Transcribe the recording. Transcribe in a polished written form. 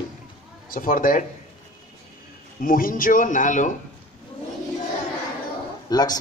So for that, Muhinjo Nalo Lakshmi.